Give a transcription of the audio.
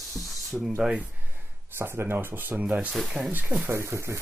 Sunday, Saturday night or Sunday, so it came fairly quickly.